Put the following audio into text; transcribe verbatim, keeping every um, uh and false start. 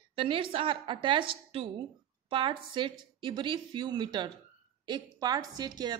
The nets are attached to part set every few meter. एक part set किया।